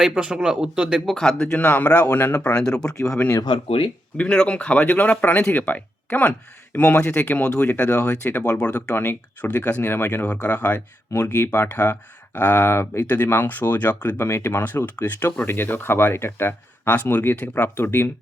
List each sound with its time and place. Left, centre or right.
0.0 s speech: centre
1.0 s speech: centre
1.5 s speech: left
2.1 s speech: left
2.4 s speech: left
4.2 s speech: centre
8.4 s speech: centre
9.0 s speech: left
9.8 s speech: left
10.2 s speech: left
11.1 s speech: left
14.2 s speech: left
14.9 s speech: left
17.1 s speech: left